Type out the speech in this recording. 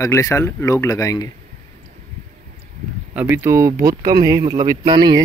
अगले साल लोग लगाएंगे। अभी तो बहुत कम है, मतलब इतना नहीं है।